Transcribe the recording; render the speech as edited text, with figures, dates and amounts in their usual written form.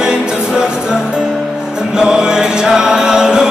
Te vluchten, nooit jaloers.